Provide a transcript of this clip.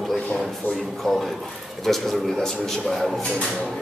Play calling before he even called it. And just because that's the relationship I had with him.